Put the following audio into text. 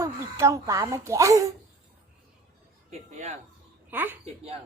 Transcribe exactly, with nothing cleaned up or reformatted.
ปิดกล้องป๋าเมื่อกี้ ติดหรือยัง ฮะ ติดยัง